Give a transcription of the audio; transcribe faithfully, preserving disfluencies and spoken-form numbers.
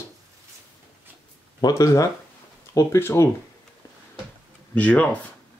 What is that? Old picture. Oh, giraffe.